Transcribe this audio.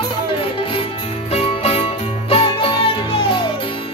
Vai, Domenico!